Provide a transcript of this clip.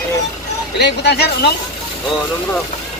Ilang ikutan, sir? Unom? Oo, oh, unom ko.